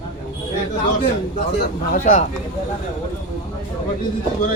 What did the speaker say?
ভাষা।